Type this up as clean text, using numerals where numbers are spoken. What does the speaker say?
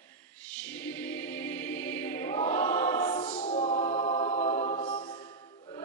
She once was.